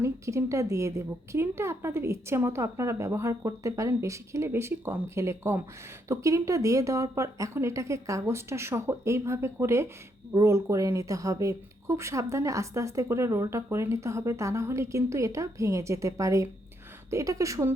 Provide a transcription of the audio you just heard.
আমি ক্রিমটা দিয়ে দেব। ক্রিমটা আপনাদের ইচ্ছে মতো আপনারা ব্যবহার করতে পারেন, বেশি খেলে বেশি, কম খেলে কম। তো ক্রিমটা দিয়ে দেওয়ার পর এখন এটাকে কাগজটা সহ এইভাবে করে রোল করে নিতে হবে। খুব সাবধানে আস্তে আস্তে করে রোলটা করে নিতে হবে, তা না হলে কিন্তু এটা ভেঙে যেতে পারে। তো এটাকে সুন্দর